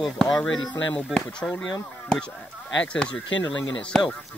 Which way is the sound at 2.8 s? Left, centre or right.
Left.